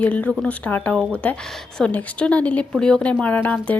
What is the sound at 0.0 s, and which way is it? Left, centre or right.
A woman's voice, centre.